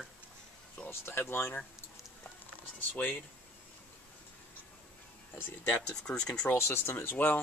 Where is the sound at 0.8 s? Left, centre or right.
Left.